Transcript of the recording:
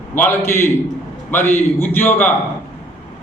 వాళ్ళకి మరి ఉద్యోగ.